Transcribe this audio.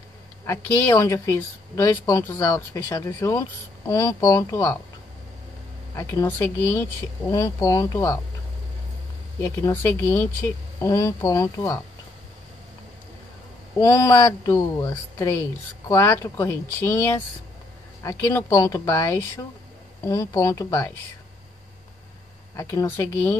Aqui onde eu fiz dois pontos altos fechados juntos, um ponto alto. Aqui no seguinte, um ponto alto. E aqui no seguinte, um ponto alto. Uma, duas, três, quatro correntinhas. Aqui no ponto baixo, um ponto baixo. Aqui no seguinte.